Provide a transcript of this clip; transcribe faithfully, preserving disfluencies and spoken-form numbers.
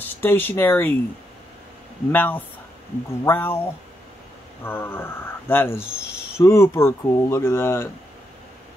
Stationary mouth growl. That is super cool. Look at that.